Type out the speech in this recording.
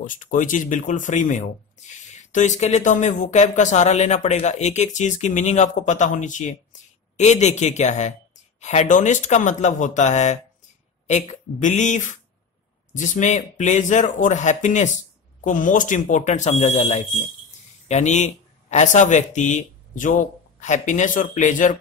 कोई चीज बिल्कुल फ्री में हो। तो इसके लिए तो हमें वोकैब का सहारा लेना पड़ेगा, एक एक चीज की मीनिंग आपको पता होनी चाहिए। ए देखिए क्या है, हेडोनिस्ट का मतलब होता है एक बिलीफ जिसमें प्लेजर और हैप्पीनेस को मोस्ट इंपॉर्टेंट समझा जाए लाइफ में, यानी ऐसा व्यक्ति जो हैप्पीनेस और प्लेजर।